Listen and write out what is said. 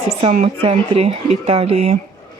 В самому центрі Італії.